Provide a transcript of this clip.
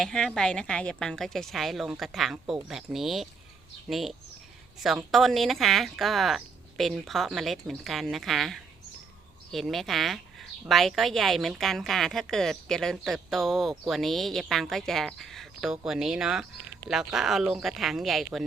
5 ใบนะคะยายปังก็จะใช้ลงกระถางปลูกแบบนี้ นี่ สองต้นนี้นะคะ ก็เป็นเพาะเมล็ดเหมือนกันนะคะ เห็นไหมคะ ใบก็ใหญ่เหมือนกันค่ะ ถ้าเกิดเจริญเติบโตกว่านี้ยายปังก็จะโตกว่านี้เนาะเราก็เอาลงกระถางใหญ่กว่า